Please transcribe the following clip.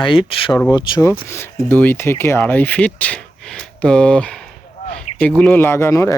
Height সর্বোচ্চ 2 থেকে 2.5 fit. তো এগুলো লাগানোর।